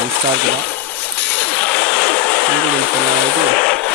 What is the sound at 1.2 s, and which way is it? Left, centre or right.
Vehicle, left.